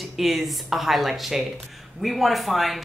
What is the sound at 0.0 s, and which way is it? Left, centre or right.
Speech, centre.